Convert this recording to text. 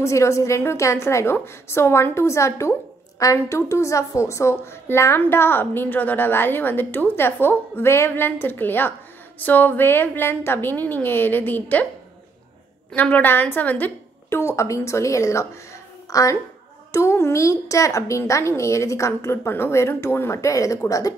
Zeros இது ரெண்டும் cancel ஆகிடும். So 1 2s are 2 and 2 2s are 4. So lambda அப்படின்றதோட value வந்து 2. Therefore wave length இருக்கு இல்லையா, so wave length அப்படின்னு நீங்கள் எழுதிட்டு நம்மளோட ஆன்சர் வந்து 2 அப்படின்னு சொல்லி எழுதலாம். அண்ட் 2 மீட்டர் அப்படின்னு தான் நீங்கள் எழுதி கன்க்ளூட் பண்ணணும். வெறும் 2ன்னு மட்டும் எழுதக்கூடாது.